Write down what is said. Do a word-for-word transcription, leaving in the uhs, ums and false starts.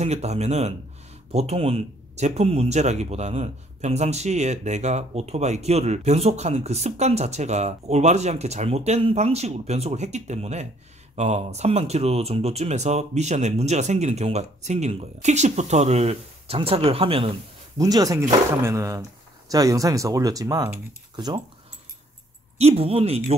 생겼다 하면은 보통은 제품 문제라기보다는 평상시에 내가 오토바이 기어를 변속하는 그 습관 자체가 올바르지 않게 잘못된 방식으로 변속을 했기 때문에 어, 삼만 킬로미터 정도쯤에서 미션에 문제가 생기는 경우가 생기는 거예요. 퀵시프터를 장착을 하면은 문제가 생긴다 하면은 제가 영상에서 올렸지만, 그죠? 이 부분이 요